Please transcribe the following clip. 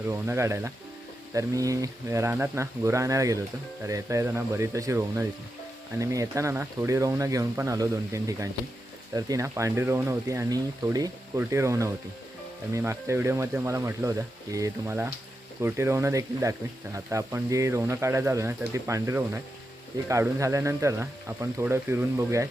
रोवणं काढायला. तर मी रानात ना गुरं आणायला गेलो होतो. तर येता येताना बरीच अशी रोवणं दिसली आणि मी येताना ना थोडी रोवणं घेऊन पण आलो 2-3 ठिकाणची. तर ती ना पांढरी रोवणं होती आणि थोडी कुरटी रोवणं होती. तर मी मागच्या व्हिडिओमध्ये मला म्हटलं होतं की तुम्हाला कुरटी रोवणं देखील दाखवेन. तर आता आपण जी रोवणं काढायला आलो ना, तर ती पांढरी रोवणं आहे. ती काढून झाल्यानंतर ना आपण थोडं फिरून बघूया.